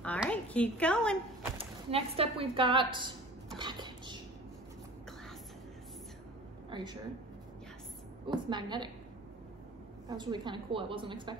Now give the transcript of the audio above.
All right, keep going. Next up, we've got a package. Glasses. Are you sure? Yes. Ooh, it's magnetic. That was really kind of cool. I wasn't expecting.